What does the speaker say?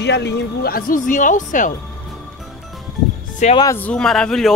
Dia lindo, azulzinho, olha o céu. Céu azul maravilhoso.